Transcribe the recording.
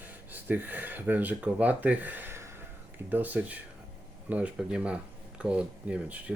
Z tych wężykowatych. I dosyć, no już pewnie ma około, nie wiem,